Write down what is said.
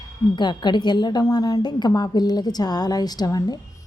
ఇంకా అక్కడికి వెళ్ళటం అని అంటే ఇంకా మా పిల్లలకి చాలా ఇష్టం అండి.